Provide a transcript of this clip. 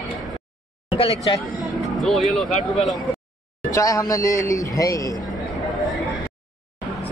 Uncle एक चाय। दो ये लो, 60 रुपये लो। चाय हमने ले ली है।